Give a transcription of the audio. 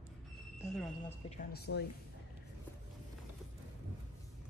The other ones must be trying to sleep.